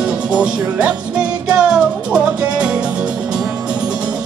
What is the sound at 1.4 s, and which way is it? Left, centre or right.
Music, centre.